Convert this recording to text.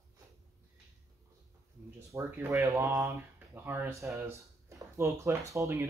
And just work your way along. The harness has little clips holding it